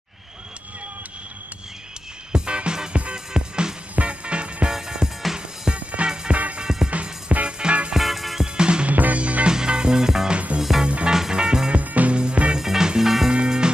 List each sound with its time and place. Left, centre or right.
2.3 s music: right
4.6 s music: centre
5.7 s music: right
6.6 s music: centre
6.9 s music: right
7.9 s music: centre
8.5 s music: right
8.8 s music: right
9.5 s music: centre
10.3 s music: right
11.1 s music: centre
11.7 s music: right
12.2 s music: right
12.5 s music: centre